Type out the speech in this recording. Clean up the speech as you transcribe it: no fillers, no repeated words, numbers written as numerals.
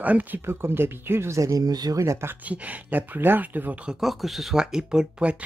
Un petit peu comme d'habitude, vous allez mesurer la partie la plus large de votre corps, que ce soit épaule, poitrine.